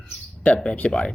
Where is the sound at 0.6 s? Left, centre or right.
Left.